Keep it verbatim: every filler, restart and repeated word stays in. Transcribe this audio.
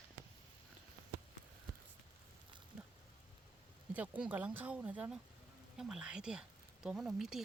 นี่เจ้ากุ้งกำลังเข้านะเจ้าเนาะ ยังมาหลายเตี่ยตัวมันมีตี